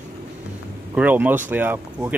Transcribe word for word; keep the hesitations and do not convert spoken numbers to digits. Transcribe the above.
Grill mostly off. We're gonna